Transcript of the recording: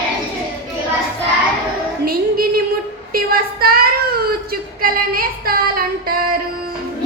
నింగిని ముట్టి వస్తారు, చుక్కల నేస్తాలంటారు.